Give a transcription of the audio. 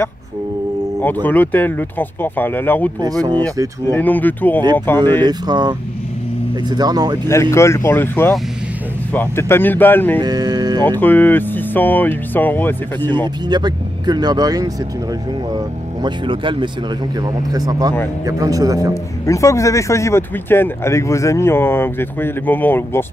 Entre l'hôtel, le transport, enfin la route pour venir, les tours, les nombres de tours, on va en parler, les freins, etc. Non, et puis l'alcool pour le soir. Peut-être pas 1000 balles, mais entre 600 et 800 euros assez facilement. Et puis il n'y a pas que le Nürburgring, c'est une région, bon moi je suis local, mais c'est une région qui est vraiment très sympa. Ouais. Il y a plein de choses à faire. Une fois que vous avez choisi votre week-end avec vos amis, vous avez trouvé les moments où en